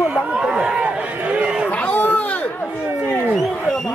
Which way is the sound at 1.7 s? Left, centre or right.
Left.